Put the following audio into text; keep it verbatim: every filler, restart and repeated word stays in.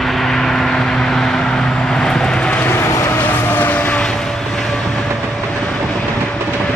(no speech)